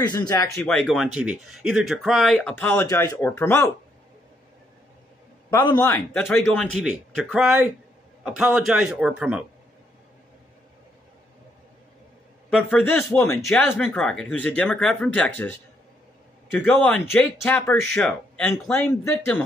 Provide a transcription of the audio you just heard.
Reasons actually why you go on TV. Either to cry, apologize, or promote. Bottom line, that's why you go on TV. To cry, apologize, or promote. But for this woman, Jasmine Crockett, who's a Democrat from Texas, to go on Jake Tapper's show and claim victimhood.